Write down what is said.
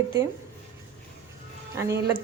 घेते आणि.